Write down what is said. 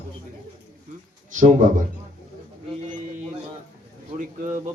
શું બાબત? થોડીક.